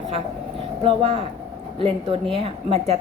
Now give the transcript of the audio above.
นะคะ เพราะว่าเลนส์ตัวนี้มันจะ